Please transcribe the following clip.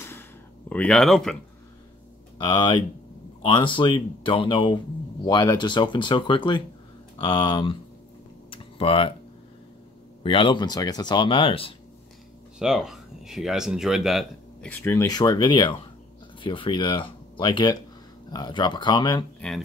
We got it open. I honestly don't know why that just opened so quickly. But we got open, so I guess that's all that matters. So, if you guys enjoyed that extremely short video, feel free to like it, drop a comment, and